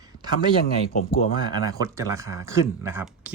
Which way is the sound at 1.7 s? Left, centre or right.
Centre.